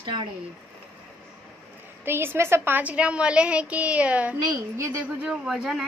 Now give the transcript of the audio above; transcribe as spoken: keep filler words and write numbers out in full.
Start है ये। तो इसमें सब पाँच ग्राम वाले हैं कि? नहीं, ये देखो जो वजन है।